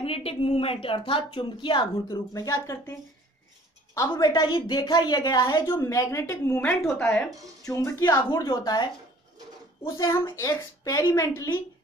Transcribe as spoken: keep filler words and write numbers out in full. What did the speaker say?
Magnetic moment अर्थात चुंबकीय आघूर्ण के रूप में ज्ञात करते हैं। अब बेटा जी देखा यह गया है जो मैग्नेटिक मोमेंट होता है, चुंबकीय आघूर्ण जो होता है, उसे हम एक्सपेरिमेंटली।